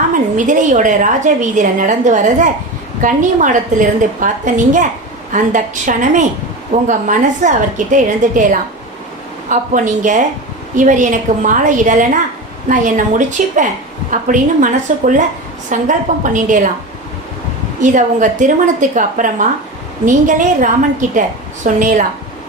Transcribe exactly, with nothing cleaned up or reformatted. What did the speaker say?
ராமன் மிதிலையோட ராஜ வீதியில் நடந்து வரத கன்னி மாடத்திலிருந்து பார்த்த நீங்கள் அந்த க்ஷணமே உங்கள் மனசு அவர்கிட்ட இழந்துட்டேலாம். அப்போ நீங்கள் இவர் எனக்கு மாலை இடலைன்னா நான் என்னை முடிச்சுப்பேன் அப்படின்னு மனசுக்குள்ள சங்கல்பம் பண்ணிட்டேலாம். இதை உங்கள் திருமணத்துக்கு அப்புறமா நீங்களே ராமன் கிட்ட சொன்னேலாம்.